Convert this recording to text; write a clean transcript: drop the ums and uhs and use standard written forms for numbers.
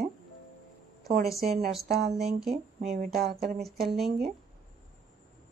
थोड़े से नट्स डाल देंगे, मेवे डालकर मिक्स कर लेंगे।